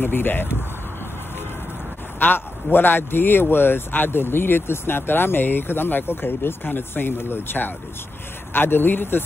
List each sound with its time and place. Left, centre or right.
0.0 s speech: left
2.1 s speech: left